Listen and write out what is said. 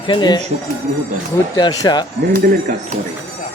এখানে শুক্র গ্রহ দরকার। ঘুরতে আসা মঙ্গলের কাজ করে।